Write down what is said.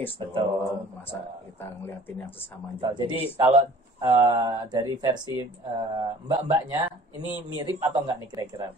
Betul. Masa kita ngeliatin yang sesama jenis. Jadi kalau dari versi mbak-mbaknya ini mirip atau enggak nih kira-kira?